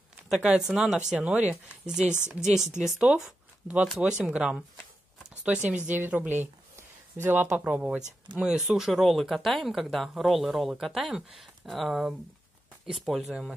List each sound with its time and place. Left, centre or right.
0.3 s speech: centre; by 6.5 s right
7.5 s speech: centre
8.4 s speech: centre
13.3 s speech: centre